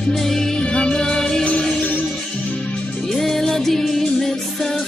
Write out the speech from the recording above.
פני המים, ילדים.